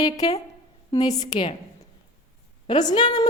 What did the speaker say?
Яке? Низьке. Розглянемо.